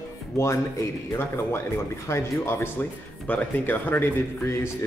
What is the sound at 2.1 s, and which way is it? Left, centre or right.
Speech, left.